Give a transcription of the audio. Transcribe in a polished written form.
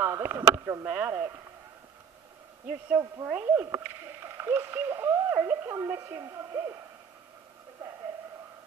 This is dramatic. You're so brave. Yes, you are. Look how much you.